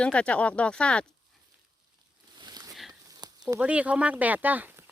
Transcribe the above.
ถึงก็จะออกดอกซาด บลูเบอรี่เขามักแดดจ้ะ